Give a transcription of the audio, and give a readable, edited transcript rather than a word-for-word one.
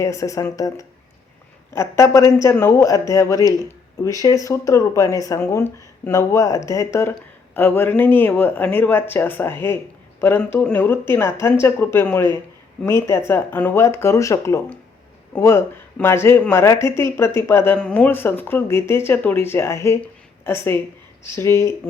असे सांगतात. आत्तापर्यंतच्या 9 अध्यायावरील विषय सूत्ररूपाने सांगून 9वा अध्याय तर अवर्णनीय व अनिर्वाच्य असा आहे, परंतु निवृत्तीनाथांच्या कृपेमुळे मी त्याचा अनुवाद करू शकलो व माझे मराठीतील प्रतिपादन मूळ संस्कृत गीतेच्या तोडीचे आहे असे श्री.